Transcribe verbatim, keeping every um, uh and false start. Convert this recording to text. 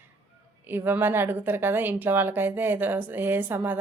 ఇవ్వమని అడుగుతారు కదా ఇంట్లో వాళ్ళకైతే ఏదో ఏ సమాధానం.